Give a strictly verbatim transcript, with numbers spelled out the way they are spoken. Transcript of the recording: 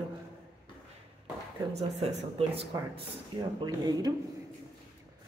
Temos acesso a dois quartos e a banheiro.